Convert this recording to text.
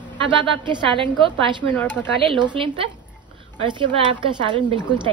अब आप आपके सालन को 5 मिनट और पका लें लो फ्लेम पर, और इसके बाद आपका सालन बिल्कुल तैयार।